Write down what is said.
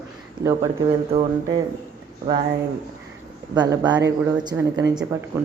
లోపలికి వెళ్తూ ఉంటే వాళ్ళ భార్య కూడా వచ్చి వెనక నుంచి పట్టుకుంటుంది.